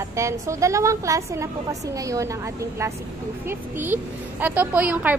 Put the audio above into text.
So, dalawang klase na po kasi ngayon ang ating Classic 250. Ito po yung